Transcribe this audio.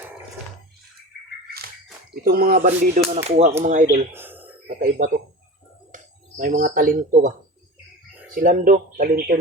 Itong mga bandido na nakuha ko, mga idol, kakaiba to. May mga talento ba? Si Lando, talento.